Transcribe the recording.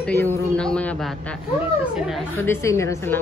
Ito yung room ng mga bata. Dito sila. So this way, meron silang